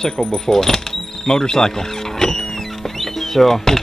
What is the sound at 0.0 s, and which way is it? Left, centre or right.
Speech, centre.